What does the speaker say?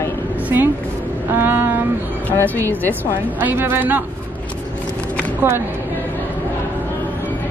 Sí. Unless we use this one. Ay, bebé, no. ¿Cuál?